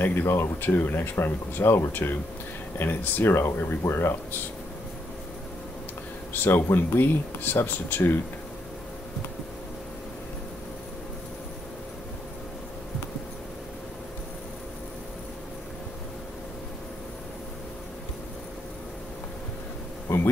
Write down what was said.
Negative L over 2 and x prime equals L over 2, and it's 0 everywhere else. So when we substitute